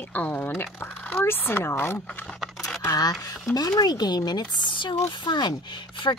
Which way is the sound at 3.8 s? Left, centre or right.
Left.